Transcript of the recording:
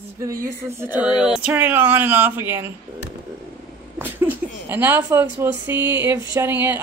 This has been a useless tutorial. Let's turn it on and off again. And now, folks, we'll see if shutting it